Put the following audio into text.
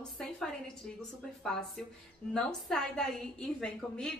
Sem farinha de trigo, super fácil. Não sai daí e vem comigo!